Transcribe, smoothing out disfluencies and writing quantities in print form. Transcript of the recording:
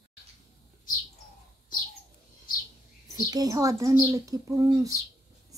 Fiquei rodando ele aqui por uns